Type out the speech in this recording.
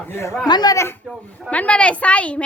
มันบ่ได้ใส่